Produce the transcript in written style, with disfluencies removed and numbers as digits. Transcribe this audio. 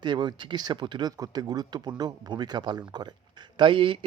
এবং চিকিৎসা প্রতিরোধ করতে গুরুত্বপূর্ণ ভূমিকা পালন করে। তাই এই